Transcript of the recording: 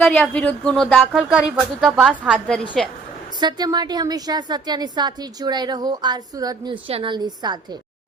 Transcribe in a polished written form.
વિરુદ્ધ ગુનો દાખલ કરી વધુ તપાસ હાથ ધરી છે. સત્ય માટે હંમેશા સત્યની સાથે જોડાઈ રહો આર સુરત ન્યૂઝ ચેનલની સાથે.